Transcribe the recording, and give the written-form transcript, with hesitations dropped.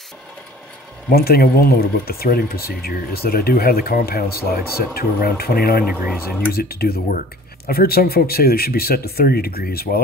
One thing I will note about the threading procedure is that I do have the compound slide set to around 29 degrees and use it to do the work. I've heard some folks say that it should be set to 30 degrees, while